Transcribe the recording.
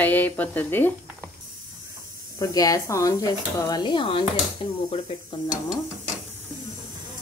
Fry అయిపోతుంది. ఇప్పుడు gas on చేసుకోవాలి. ఆన్ చేసుకుని మూకుడు పెట్టుకుందాము.